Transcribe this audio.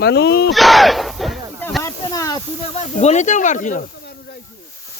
মানুষ গণিতেও পারছি না।